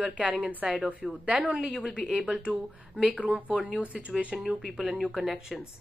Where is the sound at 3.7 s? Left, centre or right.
Right.